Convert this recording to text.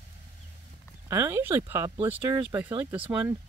I don't usually pop blisters, but I feel like this one